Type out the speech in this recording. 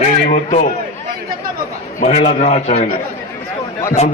ಇವತ್ತು ಮಹಿಳಾ ದಿನಾಚರಣೆ.